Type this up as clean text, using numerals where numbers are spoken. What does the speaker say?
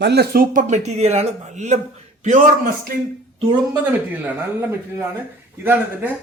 നല്ല സൂപ്പർ മെറ്റീരിയലാണ്. നല്ല പ്യുവർ മസ്ലിൻ തുളുമ്പുന്ന മെറ്റീരിയലാണ്. നല്ല മെറ്റീരിയലാണ്. ഇതാണ് ഇതിന്റെ.